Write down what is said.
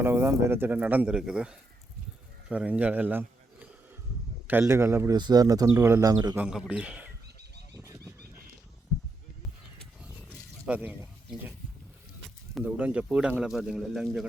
அளவு தான் வேலைத்திட்டம் நடந்திருக்குது. பாருங்க, இங்கே எல்லாம் கல்லுகள் அப்படி சுதாரண துண்டுகள் எல்லாம் இருக்கும் அங்கே. அப்படி பார்த்தீங்களா, இங்கே இந்த உடைஞ்ச பீடங்களை பார்த்தீங்களா, எல்லாம் இங்கே.